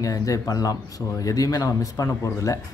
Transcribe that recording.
Enjoy பண்ணலாம். So எதையுமே நம்ம மிஸ் பண்ண போகிறதில்ல.